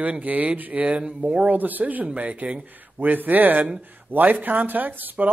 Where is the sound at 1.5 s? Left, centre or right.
Right.